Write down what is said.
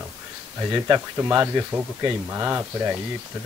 A gente está acostumado a ver fogo queimar por aí, por toda